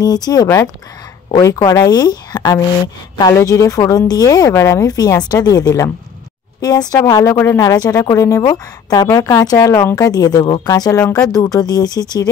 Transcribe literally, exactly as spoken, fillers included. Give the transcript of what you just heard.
নিয়েছি। এবার ওই কড়াইয়েই আমি কালো জিরে ফোড়ন দিয়ে এবার আমি পেঁয়াজটা দিয়ে দিলাম। পেঁয়াজটা ভালো করে নাড়াচাড়া করে নেব। তারপর কাঁচা লঙ্কা দিয়ে দেবো। কাঁচা লঙ্কা দুটো দিয়েছি চিড়ে।